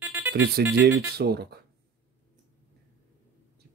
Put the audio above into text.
39, 40.